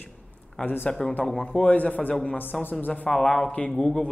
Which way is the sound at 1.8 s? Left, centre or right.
Left.